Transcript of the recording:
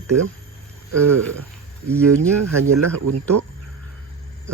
Ianya hanyalah untuk.